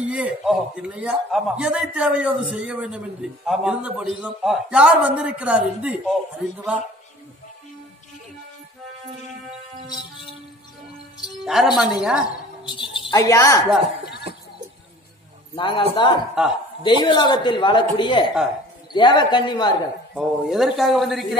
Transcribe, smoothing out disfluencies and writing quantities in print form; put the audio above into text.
இல்லையா? எதை தேவையோ அதை செய்ய வேண்டும் என்று இருந்தபடியிலும் யார் வந்திருக்கிறார் என்று அறிந்து வா. யாரம்மா நீங்க? ஐயா, நாங்கள் தான் தெய்வலோகத்தில் வாழக்கூடிய தேவ கன்னிமார்கள். ஓ, எதற்காக வந்திருக்கிறீர்கள்?